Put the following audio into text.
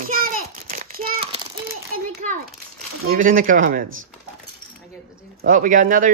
Chat it. Chat it in the comments. Okay? Leave it in the comments. I get to do. Oh, we got another.